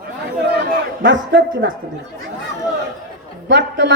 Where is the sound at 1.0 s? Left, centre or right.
Right.